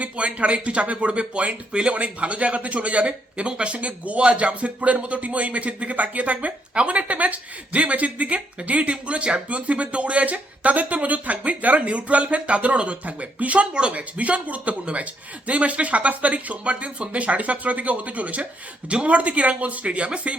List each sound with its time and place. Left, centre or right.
0.0 s speech: right